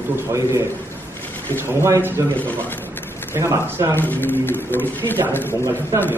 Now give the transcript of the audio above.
또 저에게 그 정화의 지점이었던 것 같아요. 제가 막상 여기 스테이지 안에서 뭔가를 했다면.